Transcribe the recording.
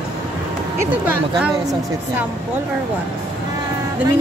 Ito ba Magkano yung isang set niya? Sample or what? The